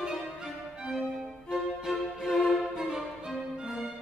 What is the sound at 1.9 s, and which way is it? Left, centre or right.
Music, centre.